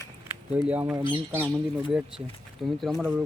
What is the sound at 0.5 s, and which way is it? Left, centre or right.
Speech, centre.